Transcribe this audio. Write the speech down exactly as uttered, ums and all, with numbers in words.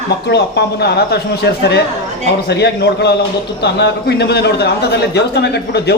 ಮಕ್ಕಳು ಅಪ್ಪ ಅಮ್ಮನ ಅನಾಥಾಶ್ರಮ ಸೇರಿಸ್ತಾರೆ, ಅವ್ರು ಸರಿಯಾಗಿ ನೋಡ್ಕೊಳ್ಳಲ್ಲ, ಒಂದು ತುತ್ತು ಅನ್ನ ಹಾಕಕ್ಕೂ ಹಿಂದೆ ಮುಂದೆ ನೋಡ್ತಾರೆ. ಅಂಥದ್ರಲ್ಲಿ ದೇವಸ್ಥಾನ ಕಟ್ಬಿಟ್ಟು ದೇವ್.